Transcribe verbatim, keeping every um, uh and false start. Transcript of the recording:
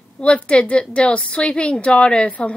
lifted their sleeping daughter from